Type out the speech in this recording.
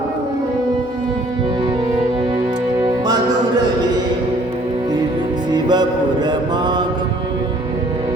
மதுரையே திரு சிவபுரமாகும்.